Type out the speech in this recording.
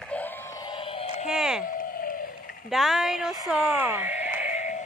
Hare, dinosaur.